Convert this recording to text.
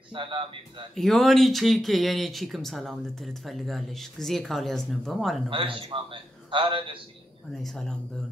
ሰላም ይብዛል። ዮኒ ቺኬ የኔ chick ም ሰላም ልትል ትፈልጋለች። ጊዜ ካልያዝንበት ማለት ነው። እሺ ማማ፣ ኧረ ደስ ይለኛል። እኔ ሰላም።